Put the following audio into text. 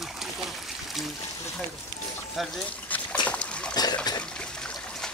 ଛାଡ଼ିଦେ।